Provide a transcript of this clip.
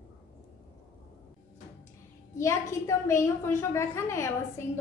E aqui também eu vou jogar canela, sem